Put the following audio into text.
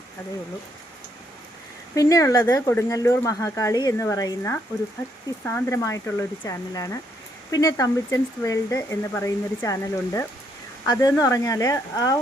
അതേ ഉള്ളൂ. പിന്നെ ഉള്ളത് കൊടുങ്ങല്ലൂർ മഹാകാളി എന്ന് പറയുന്ന ഒരു ഭക്തിസാന്ദ്രമായിട്ടുള്ളൊരു ചാനലാണ്. പിന്നെ തമ്പിച്ചൻസ് വേൾഡ് എന്ന് പറയുന്നൊരു ചാനലുണ്ട്. അതെന്ന് പറഞ്ഞാൽ ആ